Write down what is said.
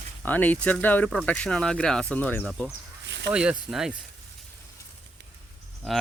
ആ നേച്ചറുടെ ആ ഒരു പ്രൊട്ടക്ഷനാണ് ആ ഗ്രാസ് എന്ന് പറയുന്നത്. അപ്പോൾ ഓ യെസ്, നൈസ്.